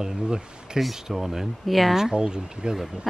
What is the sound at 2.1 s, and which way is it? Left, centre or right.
Speech, right.